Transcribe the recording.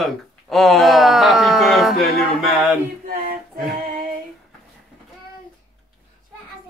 Oh, happy birthday, little man. Happy birthday.